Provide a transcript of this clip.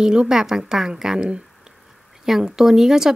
รูปแบบต่างๆกัน อย่างตัวนี้ก็จะ